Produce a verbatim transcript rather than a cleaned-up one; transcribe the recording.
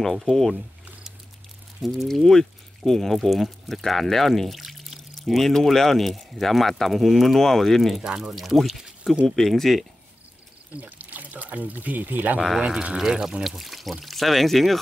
เหล่าโทนี่ อุ้ยกุ้งครับผมได้การแล้วนี่ มีเมนูแล้วนี่สามารถตำหุงนัวๆแบบนี้นี่ การโน่นเนี่ย อุ้ยคือหูเป่งสิ อันพี่พี่ล้างหูแม่นพี่ได้ครับมึงเนี่ยผม ใส่แหวงสิงก็